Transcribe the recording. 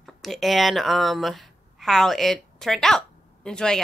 and how it turned out. Enjoy, guys.